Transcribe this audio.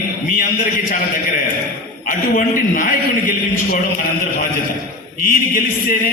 మీ అందరికీ చాలా దగ్గరయ్యారు. అటువంటి నాయకుని గెలిపించుకోవడం మనందరి బాధ్యత. ఈయన గెలిస్తేనే.